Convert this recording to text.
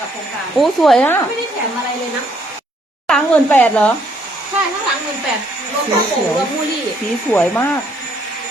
กับโครงการ โอ้สวยอ่ะ ไม่ได้แถมอะไรเลยนะ หลัง18,000เหรอ ใช่ข้างหลัง18,000รวมผ้าโป่งรวมมูลี่ สีสวยมาก